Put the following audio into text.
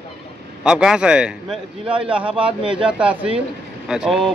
आप कहाँ से आए हैं? मैं जिला इलाहाबाद, मेजा तहसील। अच्छा। और।